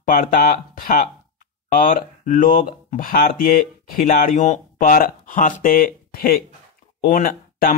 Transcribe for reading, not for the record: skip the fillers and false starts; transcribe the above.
पड़ता था और लोग भारतीय खिलाड़ियों पर हंसते थे। उन।